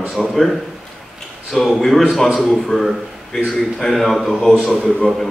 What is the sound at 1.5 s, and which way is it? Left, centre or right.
A man's voice, centre.